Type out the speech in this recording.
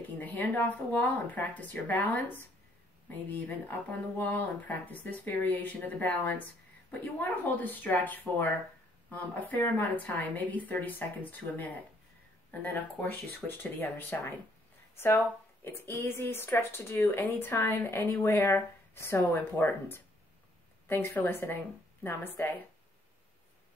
Taking the hand off the wall and practice your balance. Maybe even up on the wall and practice this variation of the balance. But you want to hold a stretch for a fair amount of time, maybe 30 seconds to a minute. And then, of course, you switch to the other side. So it's easy stretch to do anytime, anywhere, so important. Thanks for listening. Namaste.